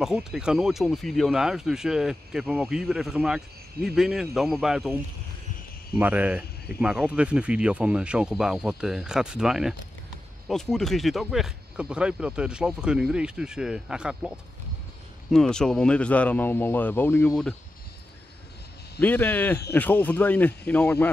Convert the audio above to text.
Maar goed, ik ga nooit zonder video naar huis, dus ik heb hem ook hier weer even gemaakt. Niet binnen, dan maar buitenom. Maar ik maak altijd even een video van zo'n gebouw wat gaat verdwijnen. Want spoedig is dit ook weg. Ik had begrepen dat de sloopvergunning er is, dus hij gaat plat. Nou, dat zullen wel net als daar dan allemaal woningen worden. Weer een school verdwenen in Alkmaar.